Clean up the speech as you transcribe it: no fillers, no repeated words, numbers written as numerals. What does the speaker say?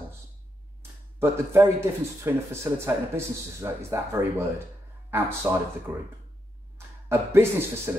But the very difference between a facilitator and a business facilitator is that very word, outside of the group. A business facilitator